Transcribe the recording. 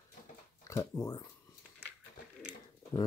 Cut more.